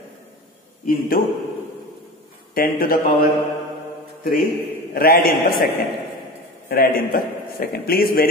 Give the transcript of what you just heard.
Into 10 to the power 3 radian per second. Radian per second. Please very